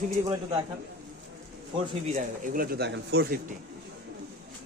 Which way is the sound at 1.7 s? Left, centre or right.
Right.